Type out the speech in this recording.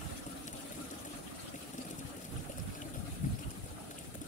(no speech)